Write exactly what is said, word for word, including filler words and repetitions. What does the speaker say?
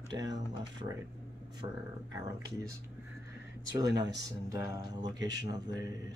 Down, left, right for arrow keys. It's really nice, and uh, location of the